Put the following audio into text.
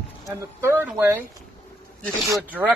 And the third way, you can do it directly.